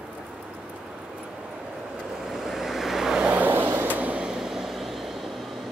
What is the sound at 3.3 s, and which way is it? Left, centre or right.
Vehicle, right.